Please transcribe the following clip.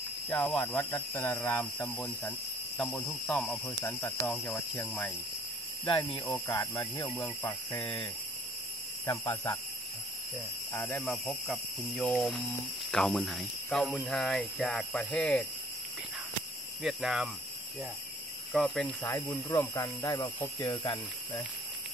เจ้าวาดวัดรัตนารามตำบลทุ่งต้อมอำเภอสันป่าตองจังหวัดเชียงใหม่ ได้มีโอกาสมาเที่ยวเมืองปากเซ จำปาสัก ได้มาพบกับคุณโยม เกาหมื่นหาย เกามุนไฮจากประเทศ เวียดนาม ก็เป็นสายบุญร่วมกันได้มาพบเจอกันนะ